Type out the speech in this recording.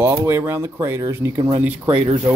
All the way around the craters, and you can run these craters